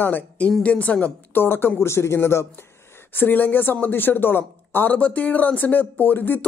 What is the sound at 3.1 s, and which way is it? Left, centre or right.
Speech, left.